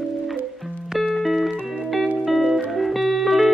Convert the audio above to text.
(no speech)